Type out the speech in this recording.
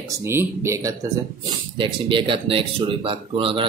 એક્સની બે ઘાત થશે. એક્સની બે ઘાતનો એક્સ જોડે ભાગ ગુણાકાર.